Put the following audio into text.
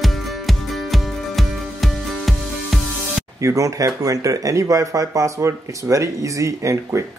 You don't have to enter any Wi-Fi password. It's very easy and quick.